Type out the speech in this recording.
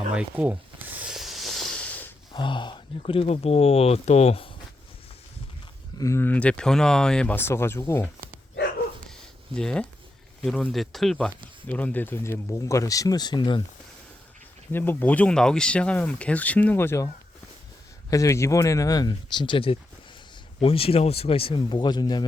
남아 있고, 그리고 뭐 또 이제 변화에 맞서 가지고 이제 요런데 틀밭 요런 데도 이제 뭔가를 심을 수 있는, 이제 뭐 모종 나오기 시작하면 계속 심는 거죠. 그래서 이번에는 진짜 이제 온실하우스가 있으면 뭐가 좋냐면.